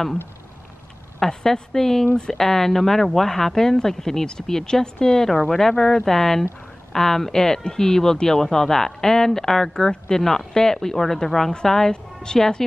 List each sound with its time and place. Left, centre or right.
1.2 s a woman's voice: centre